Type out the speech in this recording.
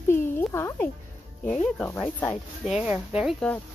Hi. Here you go, right side. There, very good.